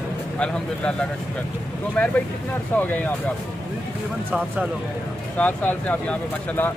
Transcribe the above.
अल्हम्दुलिल्लाह, अल्लाह का शुक्र। तो उमैर भाई, कितना अरसा हो गया यहाँ पे आपको? मुझे तकरीबन 7 साल हो गए। 7 साल से आप यहाँ पे माशाल्लाह।